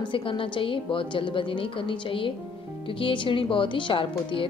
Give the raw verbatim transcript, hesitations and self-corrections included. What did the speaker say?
से करना चाहिए, बहुत जल्दबाजी नहीं करनी चाहिए क्योंकि ये छेनी बहुत ही शार्प होती है।